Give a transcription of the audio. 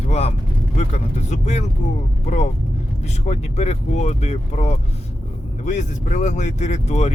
Вам виконати зупинку, про пішохідні переходи, про виїзди з прилеглої території.